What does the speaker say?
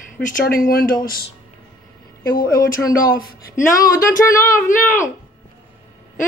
Restarting Windows. It will turn off. No, don't turn off, no!